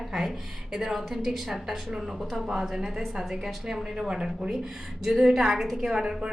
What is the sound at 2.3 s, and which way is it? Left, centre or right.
A woman's voice, centre.